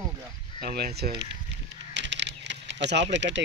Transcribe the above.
ہو گیا۔ ہاں، میں اچھا۔ اساں اپݨے کٹے۔